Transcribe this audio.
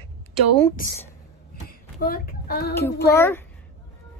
Don't. Look away. Cooper.